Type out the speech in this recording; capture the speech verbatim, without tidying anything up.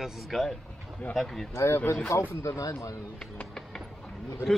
Das ist geil. Ja. Danke dir. Naja, wenn kaufen, dann einmal.